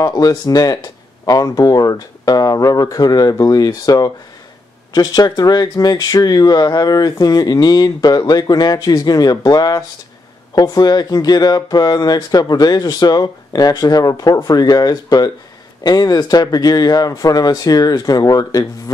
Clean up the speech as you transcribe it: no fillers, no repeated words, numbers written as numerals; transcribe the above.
Knotless net on board, rubber coated I believe. So just check the rigs, make sure you have everything that you need, but Lake Wenatchee is going to be a blast. Hopefully I can get up the next couple of days or so and actually have a report for you guys, but any of this type of gear you have in front of us here is going to work.